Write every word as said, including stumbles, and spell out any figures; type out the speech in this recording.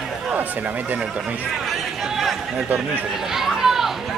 Ah, se la mete en el tornillo. En el tornillo se la mete.